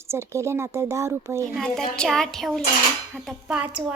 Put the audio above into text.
जर केले ना तर 10 रुपये. आता चहा ठेवला, आता 5.